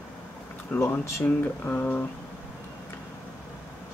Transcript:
Launching.